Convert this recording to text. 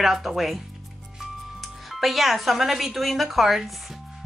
Out the way. But yeah, so I'm gonna be doing the cards.